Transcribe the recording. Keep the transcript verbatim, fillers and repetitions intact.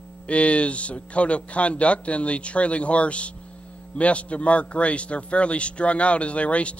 Is Code of Conduct, and the trailing horse, Master Mark Race. They're fairly strung out as they race.